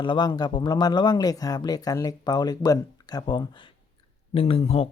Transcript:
ระวังครับผมระมัดระวังเลขหาบเลขกันเลขเป๋าเลขเบิ้ลครับผม116